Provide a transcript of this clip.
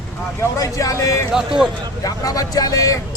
गेवराईचे आले. लातूर. जाफराबादचे आले.